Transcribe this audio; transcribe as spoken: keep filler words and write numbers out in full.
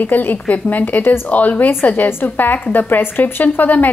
Equipment, it is always suggested to pack the prescription for the